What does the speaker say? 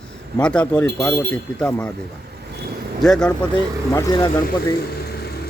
માતા તોરી પાર્વતી, પિતા મહાદેવા. જય ગણપતિ, માટીના ગણપતિ.